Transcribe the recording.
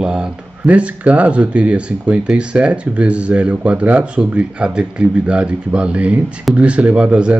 Lado. Nesse caso, eu teria 57 vezes L ao quadrado sobre a declividade equivalente, tudo isso elevado a